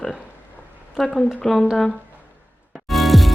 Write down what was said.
Tak on wygląda.